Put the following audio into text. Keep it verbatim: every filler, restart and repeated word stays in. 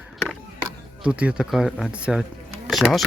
Тут є така ця чашка.